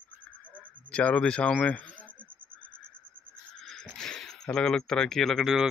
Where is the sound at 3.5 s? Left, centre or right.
Centre.